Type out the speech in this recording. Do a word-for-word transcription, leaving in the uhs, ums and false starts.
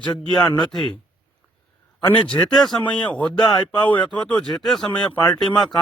જગ્યા નથી. અને જે તે સમયે હોદ્દા આપ્યા હોય અથવા તો જે તે સમયે પાર્ટીમાં.